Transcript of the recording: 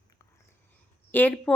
এরপর।